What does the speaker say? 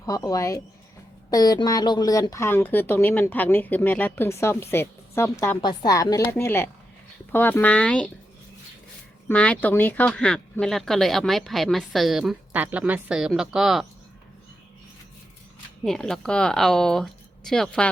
เพาะไว้ ตื่นมาโรงเรือนพังคือตรงนี้มันพังนี่คือแม่รัดเพิ่งซ่อมเสร็จ ซ่อมตามภาษาแม่รัดนี่แหละ เพราะว่าไม้ตรงนี้เขาหักแม่รัดก็เลยเอาไม้ไผ่มาเสริม ตัดแล้วมาเสริมแล้วก็ เนี่ยแล้วก็เอาเชือกฟาง